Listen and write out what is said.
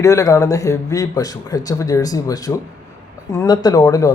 വീഡിയോയിൽ കാണുന്ന ഹെവി പശു, HF jersey പശു, ഇന്നത്തെ ലോഡിൽ.